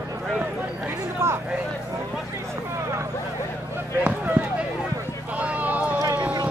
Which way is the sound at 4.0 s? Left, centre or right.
Centre.